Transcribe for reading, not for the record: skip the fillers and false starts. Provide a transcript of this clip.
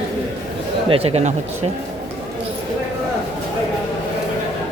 বেচা কেনা হচ্ছে।